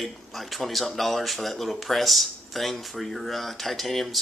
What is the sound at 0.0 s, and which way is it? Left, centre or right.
Speech, centre.